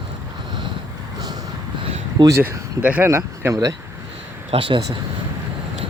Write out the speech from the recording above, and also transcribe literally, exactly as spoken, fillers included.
ওই যে দেখায় না ক্যামেরায়, পাশে আছে।